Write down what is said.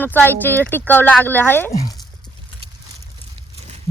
चाईचे टिकाव लागले आहे.